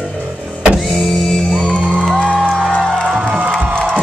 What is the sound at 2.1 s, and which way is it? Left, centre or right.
Music, left.